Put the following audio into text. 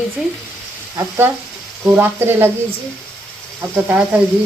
দিয়েছি হাতটা খুব রাত্রে লাগিয়েছি, হাতটা তাড়াতাড়ি ধুয়ে।